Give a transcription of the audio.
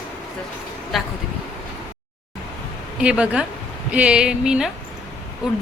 तर दाखवते मी. हे बघा, हे मी ना.